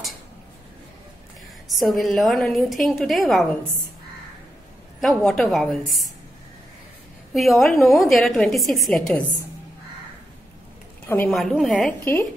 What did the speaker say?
So we'll learn a new thing today, vowels. Now what are vowels? We all know there are 26 letters. हमें मालूम है कि